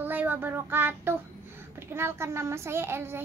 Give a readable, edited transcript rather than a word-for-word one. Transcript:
Warahmatullahi wabarakatuh. Perkenalkan, nama saya Elza.